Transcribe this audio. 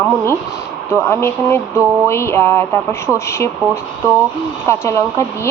মামুনি। তো আমি এখানে দই, তারপর সর্ষে পোস্ত, কাঁচা লঙ্কা দিয়ে।